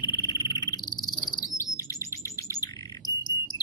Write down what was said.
(no speech)